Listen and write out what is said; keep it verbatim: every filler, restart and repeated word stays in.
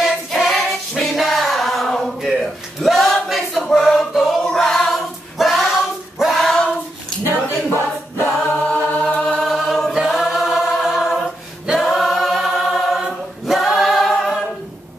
Catch me now. Yeah. Love makes the world go round, round, round. Nothing but love, love, love, love.